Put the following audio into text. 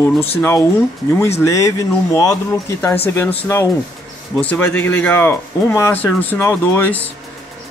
No sinal 1 e um slave no módulo que está recebendo o sinal 1. Você vai ter que ligar um master no sinal 2.